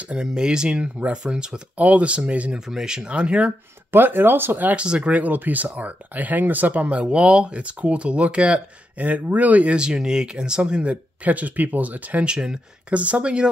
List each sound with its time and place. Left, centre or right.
0.0 s speech: centre
2.6 s speech: centre
3.9 s speech: right
4.7 s speech: centre
12.3 s speech: centre